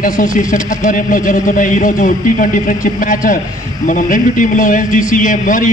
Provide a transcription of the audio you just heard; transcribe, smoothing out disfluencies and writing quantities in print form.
Association ఆధ్వర్యంలో జరుగుతున్న ఈ రోజు T20 friendship match మనం రెండు టీంలు SDCA మరియు.